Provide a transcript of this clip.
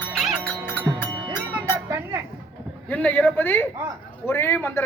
என்ன இறப்பதி? ஒரே மந்திர.